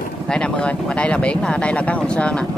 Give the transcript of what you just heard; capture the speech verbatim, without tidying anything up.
Đây nè mọi người, và đây là biển nè, đây là cái Hòn Sơn nè.